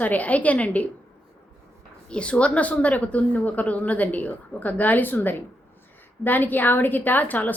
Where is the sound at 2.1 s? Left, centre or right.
Left.